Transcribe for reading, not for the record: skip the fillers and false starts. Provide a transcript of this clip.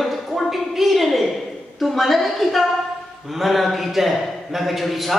تے cold drink پی رہے نے۔ تو منع نہیں کیتا؟ منع کیتا ہے۔ میں کہا، چوہدری صاحب،